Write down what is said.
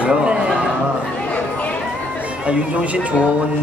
네. 아, 윤종신 좋은.